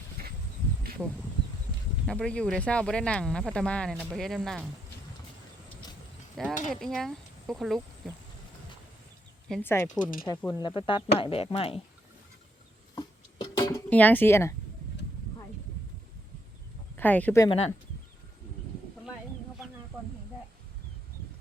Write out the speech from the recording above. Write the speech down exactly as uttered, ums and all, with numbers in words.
โอ้ นะบ่ได้อยู่ได้เศร้าบ่ได้นั่งนะพัตมาเนี่ยนะบ่เฮ็ดให้นั่ง จ้าเฮ็ดอีหยังลุกขลุกอยู่ เห็นใส่พุ่นใส่พุ่นแล้วไปตัดไม้แบกไม้ อีหยังสีอ่ะนะ ไข่ ไข่คือเป็นแบบนั้น ทำไมเขาไปหาก่อนถึงได้